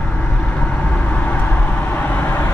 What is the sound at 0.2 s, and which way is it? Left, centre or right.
Vehicle, centre.